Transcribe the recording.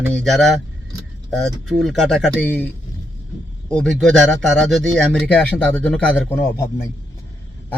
মানে যারা চুল কাটাকাটি অভিজ্ঞ যারা, তারা যদি আমেরিকায় আসেন তাদের জন্য কাজের কোনো অভাব নাই।